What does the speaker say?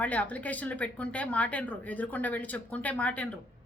మళ్ళీ అప్లికేషన్లు పెట్టుకుంటే మాటెనరు, ఎదురుకుండా వెళ్ళి చెప్పుకుంటే మాటెనరు.